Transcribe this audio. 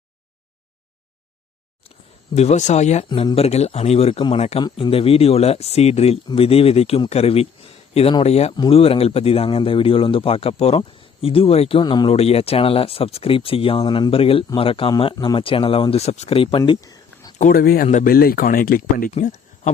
விவசாய நண்பர்கள் அனைவருக்கும் வணக்கம். இந்த வீடியோவில் சீட்ரில் விதை விதைக்கும் கருவி இதனுடைய முழு விவரங்கள் பற்றி தாங்க இந்த வீடியோவில் வந்து பார்க்க போகிறோம். இது வரைக்கும் நம்மளுடைய சேனலை சப்ஸ்கிரைப் செய்யாத நண்பர்கள் மறக்காமல் நம்ம சேனலை வந்து சப்ஸ்கிரைப் பண்ணி கூடவே அந்த பெல் ஐக்கானை கிளிக் பண்ணிக்கங்க.